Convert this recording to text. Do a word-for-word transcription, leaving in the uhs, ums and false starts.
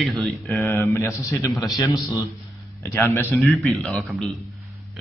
Sikkerhed i. Øh, men jeg har så set dem på deres hjemmeside, at de har en masse nye biler, der er kommet ud.